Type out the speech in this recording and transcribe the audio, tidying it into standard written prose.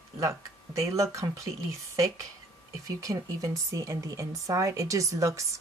Look, they look completely thick. If you can even see in the inside, it just looks